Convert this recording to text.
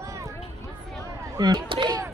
And